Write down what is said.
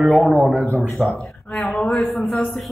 Ono, ne znam šta. A ovo je fantastično.